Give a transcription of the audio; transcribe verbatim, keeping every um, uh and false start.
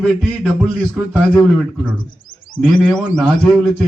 పెట్టి డబ్బులు తీసుకొని తన జేబులో పెట్టుకున్నాడు. నేనేమో నా జేబులో.